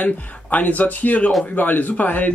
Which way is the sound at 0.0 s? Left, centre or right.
Left.